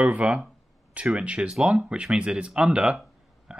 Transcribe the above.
Over 2 inches long, which means it is under